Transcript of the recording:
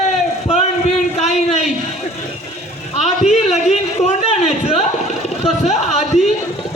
पण बिन काही नाही. आधी लगीन कोंढाण्याचं तसं आधी.